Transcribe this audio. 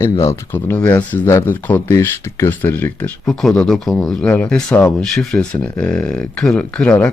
56 kodunu veya sizlerde kod değişiklik gösterecektir. Bu koda dokunarak hesabın şifresini kırarak.